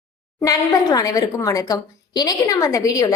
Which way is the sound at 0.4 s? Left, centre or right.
Left.